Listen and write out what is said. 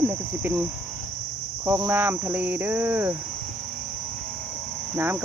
นี่ก็สิเป็น คลองน้ำทะเลเด้อ น้ำ